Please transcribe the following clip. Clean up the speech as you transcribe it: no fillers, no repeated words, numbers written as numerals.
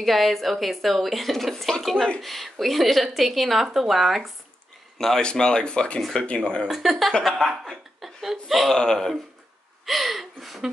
You guys, okay, so we ended up taking off the wax. Now I smell like fucking cooking oil. Fuck.